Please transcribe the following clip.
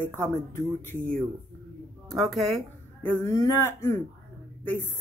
They come and do to you. Okay? There's nothing they